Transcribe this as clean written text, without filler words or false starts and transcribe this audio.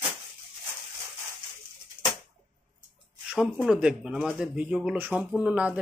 সম্পূর্ণ দেখবেন, আমাদের ভিডিওগুলো সম্পূর্ণ না।